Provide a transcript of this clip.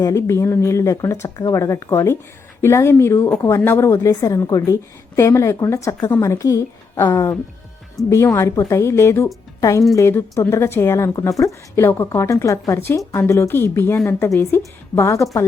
బియ్యంలో నీళ్లు లేకుండా చక్కగా వడగట్టుకోవాలి. ఇలాగే మీరు ఒక 1 అవర్ వదిలేశారనుకోండి, తేమ లేకుండా చక్కగా మనకి బియ్యం ఆరిపోతాయి. లేదు టైం లేదు తొందరగా చేయాలనుకున్నప్పుడు ఇలా ఒక కాటన్ క్లాత్ పరిచి అందులోకి ఈ బియ్యాన్ని అంతా వేసి బాగా.